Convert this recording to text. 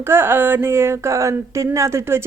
നമുക്ക് ടിന്നിനകത്തിട്ട് വെച്ച്.